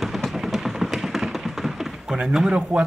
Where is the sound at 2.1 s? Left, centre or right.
Centre.